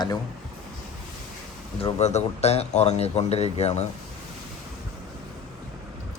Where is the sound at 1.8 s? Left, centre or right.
Left.